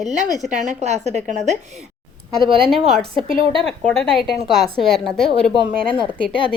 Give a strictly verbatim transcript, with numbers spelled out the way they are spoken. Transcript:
എല്ലാം വെച്ചിട്ടാണ് ക്ലാസ് എടുക്കുന്നത്. അതുപോലെ തന്നെ വാട്സപ്പിലൂടെ റെക്കോർഡഡ് ആയിട്ടാണ് ക്ലാസ് വരുന്നത്. ഒരു ബൊമ്മേനെ നിർത്തിയിട്ട്.